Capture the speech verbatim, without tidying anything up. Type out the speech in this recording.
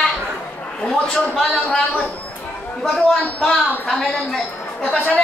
Umotson palang ramot. Ibaduan pa kamelen me. Ekasale.